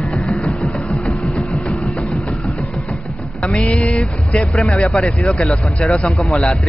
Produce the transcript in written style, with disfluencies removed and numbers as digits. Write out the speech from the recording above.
A mí siempre me había parecido que los concheros son como la tribu.